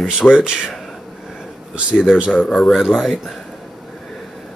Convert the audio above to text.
Your switch, you'll see there's a red light.